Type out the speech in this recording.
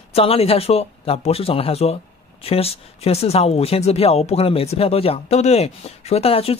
涨了你才说啊，不是涨了才说，全市场5000支票，我不可能每支票都讲，对不对？所以大家去。